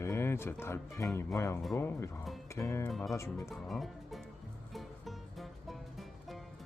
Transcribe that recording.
이제 달팽이 모양으로 이렇게 말아줍니다.